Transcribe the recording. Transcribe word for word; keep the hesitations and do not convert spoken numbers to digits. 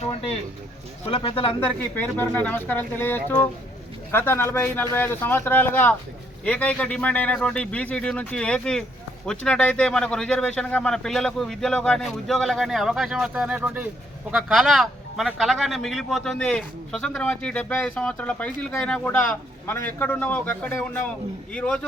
అటువంటి కుల పెద్దలందరికీ పేరు పేరున నమస్కారాలు తెలియజేస్తూ, గత నలభై నలభై ఐదు సంవత్సరాలుగా ఏకైక డిమాండ్ అయినటువంటి బీసీడీ నుంచి ఏకి వచ్చినట్టయితే మనకు రిజర్వేషన్గా మన పిల్లలకు విద్యలో కానీ ఉద్యోగాలు కానీ అవకాశం వస్తుంది అనేటువంటి ఒక కల మన కలగానే మిగిలిపోతుంది. స్వతంత్రం వచ్చి డెబ్బై ఐదు సంవత్సరాల పైసలకైనా కూడా మనం ఎక్కడున్నామో అక్కడే ఉన్నాము. ఈ రోజు.